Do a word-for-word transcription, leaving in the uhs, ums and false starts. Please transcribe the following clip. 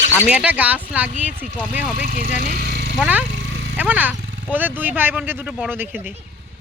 আমি একটা গাছ লাগিয়েছি, কবে হবে কে জানে। বনা এমন না, ওদের দুই ভাই বোনকে দুটো বড় দেখে দে।